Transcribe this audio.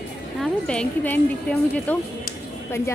यहाँ पे बैंक ही बैंक दिखते हैं मुझे तो। पंजाब।